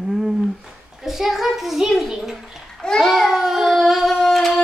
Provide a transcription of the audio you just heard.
Usiɣ-d zim-zim.